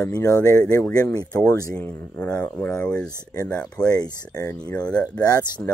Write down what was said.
You know, they were giving me Thorazine when I was in that place, and you know, that's